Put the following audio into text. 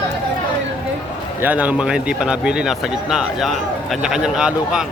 Yan ang mga hindi pa nabili, nasa gitna. Yan, kanya-kanyang alukan.